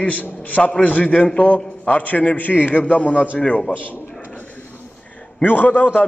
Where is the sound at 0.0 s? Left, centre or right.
Left.